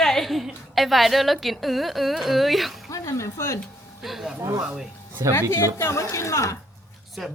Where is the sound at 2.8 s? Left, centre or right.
Left.